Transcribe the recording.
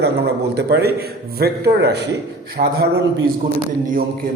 আমরা বলতে পারি ভেক্টর রাশি সাধারণ বীজগণিতের নিয়মকে।